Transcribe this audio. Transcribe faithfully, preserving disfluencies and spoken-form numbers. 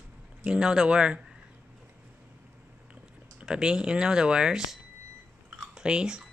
You know the word. Baby, you know the words. Please.